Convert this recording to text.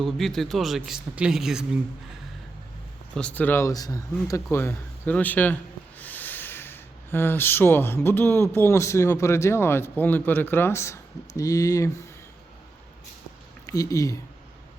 Убитий теж якісь наклейки, блін, постиралися. Ну, такое. Короче, що, буду повністю його переделывать, повний перекрас і.